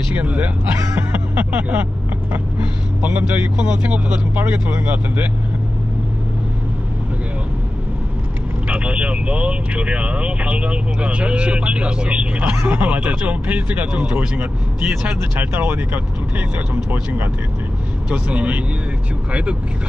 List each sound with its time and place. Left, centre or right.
0.1 s speech: right
4.4 s speech: right
8.6 s speech: right
15.3 s speech: right
18.1 s speech: right